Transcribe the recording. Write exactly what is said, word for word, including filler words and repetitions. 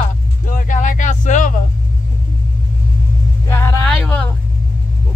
Colocar na caçamba. Caralho, mano.